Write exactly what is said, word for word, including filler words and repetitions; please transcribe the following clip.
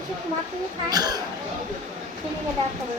Mati ha. Sini nga dato.